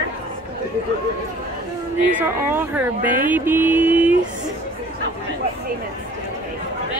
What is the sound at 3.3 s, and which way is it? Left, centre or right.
Mantra, centre.